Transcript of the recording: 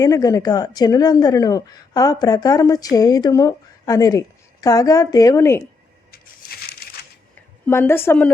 గనుక జనులందరూ ఆ ప్రకారము చేయుదుము అనిరి. కాగా దేవుని మందసమును.